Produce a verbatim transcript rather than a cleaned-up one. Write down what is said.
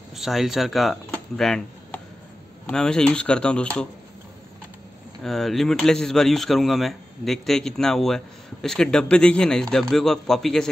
साहिल sir का brand मैं हमेशा यूज़ करता हूँ दोस्तों। लिमिटलेस इस बार यूज़ करूँगा मैं, देखते हैं कितना वो है। इसके डब्बे देखिए ना, इस डब्बे को आप कॉपी कैसे।